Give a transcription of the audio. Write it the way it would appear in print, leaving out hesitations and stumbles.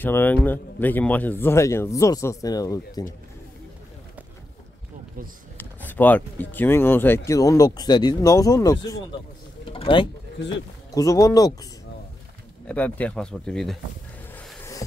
Ishonaveringlar, lekin mashina zo'r ekan, zo'r состояние bo'libdi. Spark 2018 19 dedingiz, nima 19? Kuzov 19. Hang? Kuzov. Kuzov 19. Hep texpasport yuriydi.